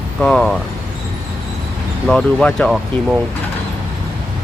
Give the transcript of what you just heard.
ก็ รอดูว่าจะออกกี่โมง